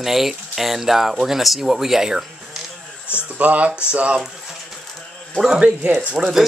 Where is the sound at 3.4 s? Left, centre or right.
Right.